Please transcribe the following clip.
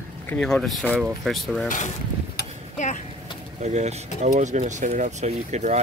Can you hold it so I will face the ramp? Yeah. I guess. I was gonna set it up so you could ride.